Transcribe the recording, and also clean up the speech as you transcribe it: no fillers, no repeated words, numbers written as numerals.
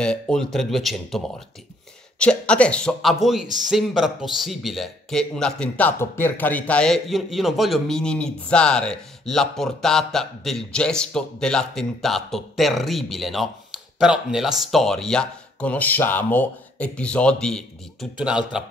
Oltre 200 morti. Cioè, adesso a voi sembra possibile che un attentato, per carità, io non voglio minimizzare la portata del gesto dell'attentato, terribile, no? Però nella storia conosciamo episodi di tutta un'altra